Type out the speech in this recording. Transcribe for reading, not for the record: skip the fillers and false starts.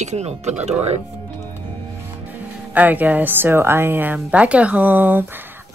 You can open the door. Alright guys, so I am back at home.